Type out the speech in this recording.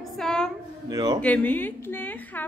Langsam, Ja. Gemütlich.